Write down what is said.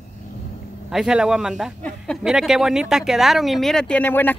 Ahí se la voy a mandar. Mira qué bonitas quedaron y mira, tiene buenas.